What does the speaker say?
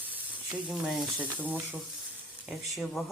Чуть менше, тому що якщо багато.